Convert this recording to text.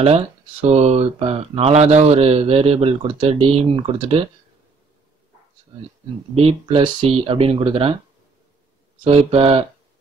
So இப்போ நாலாவதாக ஒரு வேரியபிள் கொடுத்து டின்னு கொடுத்துட்டு B plus C அப்படின்னு கொடுக்குறேன். ஸோ இப்போ